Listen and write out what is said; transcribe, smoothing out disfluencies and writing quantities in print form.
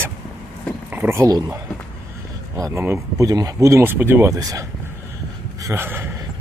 Прохолодно. Ладно, ми будемо сподіватися, що.